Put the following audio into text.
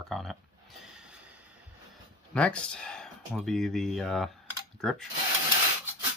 On it. Next will be the grip.